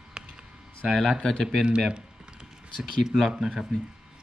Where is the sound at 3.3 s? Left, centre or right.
Centre.